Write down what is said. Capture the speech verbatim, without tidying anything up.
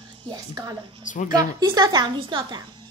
Yes, got him. So what got, he's not down. He's not down.